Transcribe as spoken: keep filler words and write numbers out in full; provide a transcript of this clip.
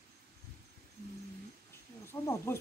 E acho que era só nós dois.